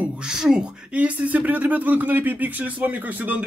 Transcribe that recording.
Жух! И всем привет, ребят, вы на канале Пипиксель, с вами, как всегда, Андрей.